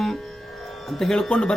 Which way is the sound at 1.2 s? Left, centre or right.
Left.